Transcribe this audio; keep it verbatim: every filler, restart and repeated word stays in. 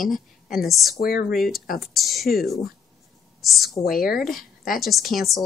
And the square root of two squared, that just cancels.